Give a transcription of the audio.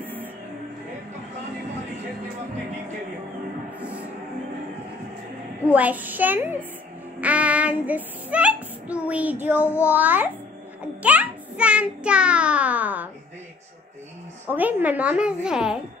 Questions, and the sixth video was against Santa. Okay, my mom is here.